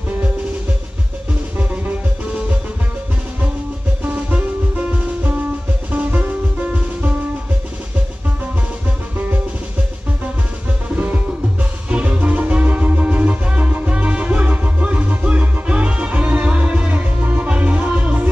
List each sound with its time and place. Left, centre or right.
4.0 s music: centre
11.9 s music: centre